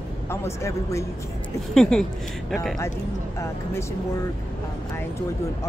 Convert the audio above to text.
Almost everywhere you can. Okay. I do commission work. I enjoy doing